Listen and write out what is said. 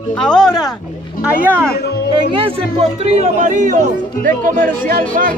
Ahora, allá, en ese potrillo amarillo de Comercial.